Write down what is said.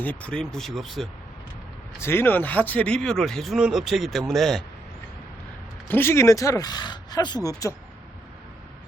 이 프레임 부식 없어요. 저희는 하체 리뷰를 해주는 업체이기 때문에 부식 있는 차를 할 수가 없죠.